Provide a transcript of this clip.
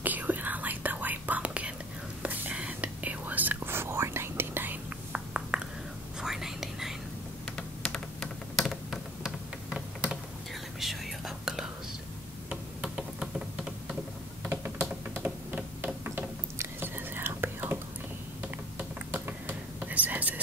Cute, and I like the white pumpkin. And it was $4.99. $4.99. Here, let me show you up close. It says Happy Halloween. It says.